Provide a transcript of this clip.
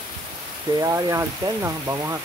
qué áreas alternas vamos a